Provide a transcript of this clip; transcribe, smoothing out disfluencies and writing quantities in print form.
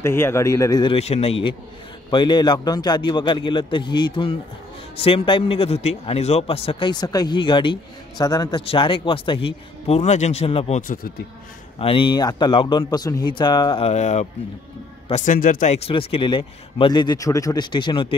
तर या गाडीला रिझर्वेशन नाही आहे. पहिले लॉकडाऊनच्या आधी बघायला गेलं तर ही इथून सेम टाईम निघत होती आणि जवळपास सकाळी सकाळी ही गाडी साधारणतः 4-1 वाजता ही पूर्णा जंक्शनला पोहोचत होती. आणि आता लॉकडाऊनपासून हिचा पॅसेंजरचा एक्सप्रेस केलेला आहे. मधले जे छोटे छोटे स्टेशन होते.